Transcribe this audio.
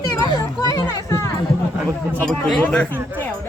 มาถือกล้วยให้หน่อยค่ะ เอาไปคืนรถเลย แจ๋ว